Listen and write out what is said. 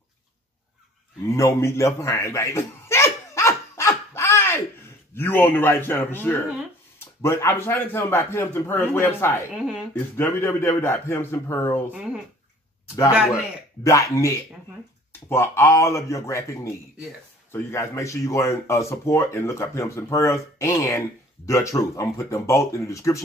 No meat left behind, baby. You on the right channel for sure. But I was trying to tell them about Pimps and Pearls website. It's www.pimpsandpearls.net for all of your graphic needs. Yes. So you guys make sure you go and support and look up Pimps and Pearls and The Truth. I'm going to put them both in the description.